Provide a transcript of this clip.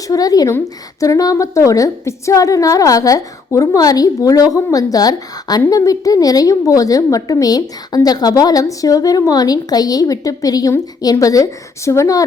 எனும் திருநாமத்தோடு பிச்சாடனாராக உருமாறி பூலோகம் வந்தார். அன்னமிட்டு நிறையும் போது மட்டுமே அந்த கபாலம் சிவபெருமானின் கையை விட்டு பிரியும் என்பது சிவனார்.